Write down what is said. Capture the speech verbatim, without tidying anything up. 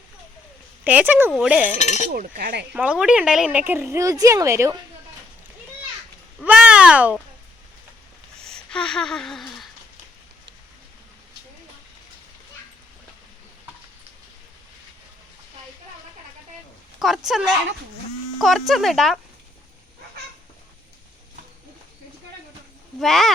തേച്ചങ്ങ് കൂട്. തേച്ച് കൊടുക്കാടെ. മുളക് പൊടി ഉണ്ടെങ്കിലും ഇതിന്റെയൊക്കെ രുചി അങ്ങ് വരും. വാവ്. കുറച്ചൊന്ന് കുറച്ചൊന്ന് ഇടാം. വാ.